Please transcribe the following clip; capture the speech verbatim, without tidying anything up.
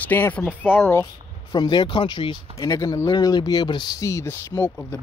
Stand from afar off from their countries, and they're gonna literally be able to see the smoke of the